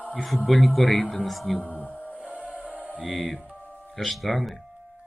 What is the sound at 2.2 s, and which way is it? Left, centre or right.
Music, right.